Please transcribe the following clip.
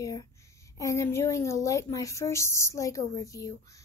Here, and I'm doing my first Lego review.